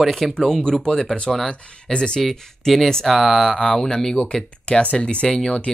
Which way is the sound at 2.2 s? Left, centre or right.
Centre.